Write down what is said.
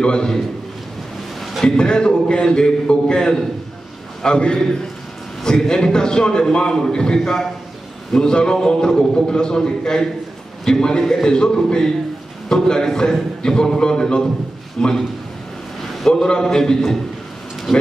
Loisirs. Du 13 au 15 avril, sur invitation des membres du FIRCA, nous allons montrer aux populations de Kayes, du Mali et des autres pays toute la richesse du folklore de notre Mali. Honorables invités,